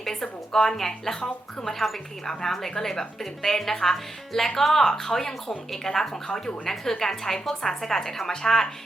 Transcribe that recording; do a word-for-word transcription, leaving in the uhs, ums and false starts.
เป็นสบู่ก้อนไง แล้วเขาคือมาทำเป็นครีมอาบน้ำเลยก็เลยแบบตื่นเต้นนะคะ และก็เขายังคงเอกลักษณ์ของเขาอยู่นั่นคือการใช้พวกสารสกัดจากธรรมชาติ